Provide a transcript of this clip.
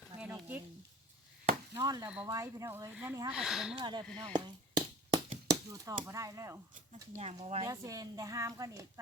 แม่น้องกิ๊ก นอนแล้วบ่ไหวพี่น้องเอ้ยนั่นนี่ฮะก็สิได้เมื่อแล้วพี่น้องเอ้ยอยู่ต่อบ่ได้แล้ว มันสิย่างบ่ไหว เดี๋ยวเซนได้ห้ามกันอีก